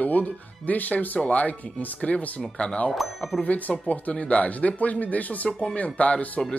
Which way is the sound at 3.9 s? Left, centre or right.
Left.